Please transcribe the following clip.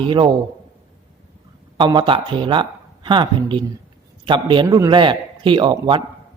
โล อมตะเถระ5แผ่นดิน กับเหรียญรุ่นแรกที่ออกวัด